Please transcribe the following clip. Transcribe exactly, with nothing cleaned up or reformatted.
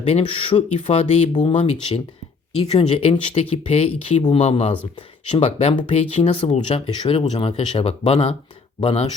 Benim şu ifadeyi bulmam için ilk önce en içteki P ikiyi bulmam lazım. Şimdi bak, ben bu P ikiyi nasıl bulacağım? E şöyle bulacağım arkadaşlar. Bak, bana bana.